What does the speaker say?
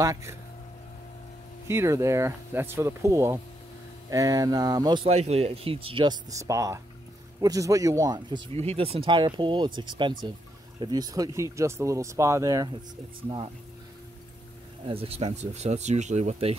Black heater there, that's for the pool, and most likely it heats just the spa, which is what you want, because if you heat this entire pool, it's expensive. If you heat just the little spa there, it's not as expensive. So that's usually what they